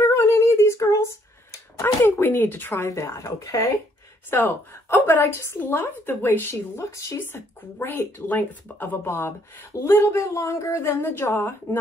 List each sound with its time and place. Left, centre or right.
0.0 s a sound: left
1.8 s speech: left
2.7 s speech: left
4.3 s a woman's voice: left